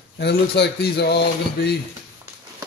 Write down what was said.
And it looks like these are all going to be